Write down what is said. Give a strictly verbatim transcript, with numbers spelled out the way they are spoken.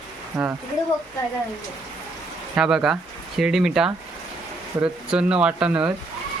हां. इकडे बघ काय काय. ह्या बघा, शिर्डी मिठा, परत चन्न वाटण.